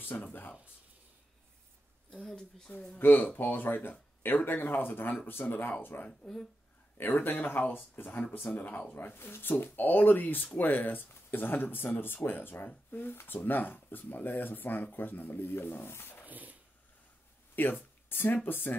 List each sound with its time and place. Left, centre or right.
0.0 s speech: left
2.2 s speech: centre
3.0 s speech: left
6.0 s speech: centre
7.0 s speech: left
8.9 s speech: left
16.3 s a sound: right
17.6 s speech: left